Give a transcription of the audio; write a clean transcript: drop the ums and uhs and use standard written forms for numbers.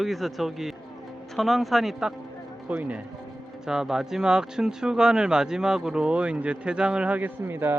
여기서 저기 천왕산이 딱 보이네. 자, 마지막 춘추관을 마지막으로 이제 퇴장을 하겠습니다.